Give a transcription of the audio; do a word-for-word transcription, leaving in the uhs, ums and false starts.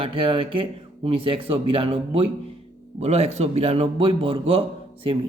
আঠেরো একে উনিশ, একশো বিরানব্বই, বলো, একশো বিরানব্বই বর্গ সেমি।